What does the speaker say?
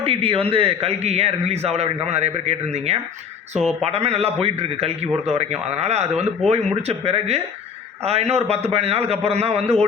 OTT வந்து கல்கி ஏன் ரிலீஸ் ஆகலை அப்படின்ற மாதிரி நிறைய பேர் கேட்டிருந்தீங்க. ஸோ படமே நல்லா போயிட்டுருக்கு கல்கி பொறுத்த வரைக்கும். அதனால் அது வந்து போய் முடித்த பிறகு இன்னும் ஒரு 10-15 நாளுக்கு அப்புறம் தான் வந்து.